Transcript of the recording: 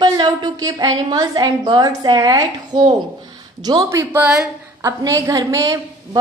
Love to keep animals and birds at home. जो people अपने घर में